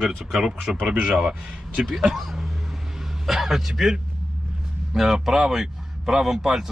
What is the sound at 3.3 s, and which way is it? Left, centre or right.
Speech, centre.